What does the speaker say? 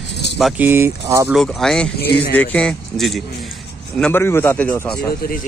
बाकी आप लोग आएँ, चीज़ देखें। जी जी, नंबर भी बताते जाओ साथ साथ।